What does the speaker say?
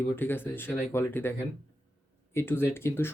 ঠিক আছে? সেলাই কোয়ালিটি দেখেন, A to Z কিন্তু।